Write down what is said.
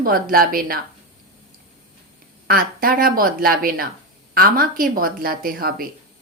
বদলাবে না, আত্মারা বদলাবে না, আমাকে বদলাতে হবে।